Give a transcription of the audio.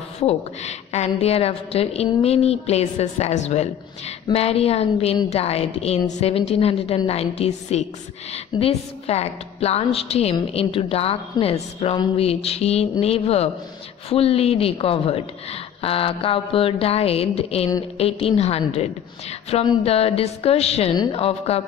Norfolk and thereafter in many places as well. Mary Unwin died in 1796. This fact plunged him into darkness from which he never fully recovered. Cowper died in 1800. From the discussion of